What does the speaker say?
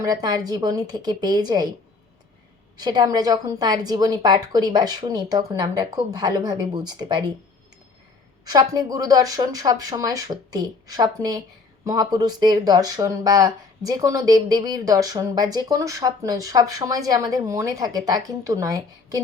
আমরা তাঁর জীবনী থেকে পেয়ে যাই, সেটা আমরা যখন তাঁর জীবনী পাঠ করি বা শুনি তখন আমরা খুব ভালোভাবে বুঝতে পারি। স্বপ্নে গুরুদর্শন সব সময় সত্যি। স্বপ্নে মহাপুরুষদের দর্শন বা যে কোনো দেবদেবীর দর্শন বা যে কোনো স্বপ্ন সব সময় যে আমাদের মনে থাকে তা কিন্তু নয়।